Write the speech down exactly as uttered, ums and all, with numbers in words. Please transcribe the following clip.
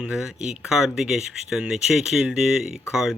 Icardi geçmişti önüne, çekildi. Icardi.